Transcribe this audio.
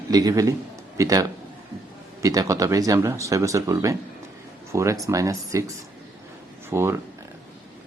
লিখে ফেলি। পিতা কত পেয়েছি আমরা 6 বছর পূর্বে? 4x minus 6, 4।